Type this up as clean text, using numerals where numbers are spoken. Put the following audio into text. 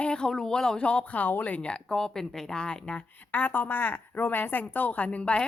ให้เขารู้ว่าเราชอบเขาอะไรเงี้ยก็เป็นไปได้นะต่อมา Romance Angel ค่ะ1ใบให้